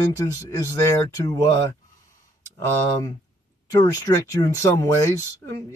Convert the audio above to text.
Is there to restrict you in some ways.